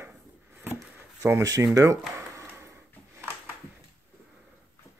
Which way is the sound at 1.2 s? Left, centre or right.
Right.